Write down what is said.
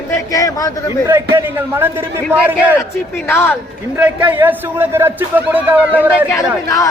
இன்றைக்கே மனம் திரும்பு. இன்றைக்கே நீங்கள் மனம் திரும்பி இன்றைக்கே பாருங்கள். ரட்சிப்பின் நாள். இன்றைக்கே இயேசு உங்களுக்கு ரட்சிப்பை கொடுக்க வல்லவராக இன்றைக்கே இருக்கிறார். நாள்.